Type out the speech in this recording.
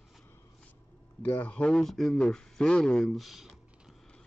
Got hoes in their feelings.